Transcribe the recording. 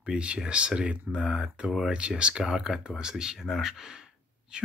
Biće sretna, to će skakat, to sreće naš.